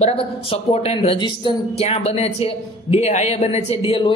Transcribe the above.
બરાબર? Support and resistance ક્યાં બને છે? ડે હાઈએ બને છે, ડે લો.